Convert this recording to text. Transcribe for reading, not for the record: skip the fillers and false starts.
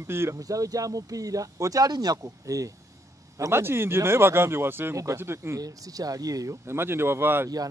Mupiira. Mu kisaawe kya mupiira. Okyalinnyako? Eh. Emakindye naye bagambye wasenguka kite. Sikyali eyo. Emakindye wavaayo. Ya.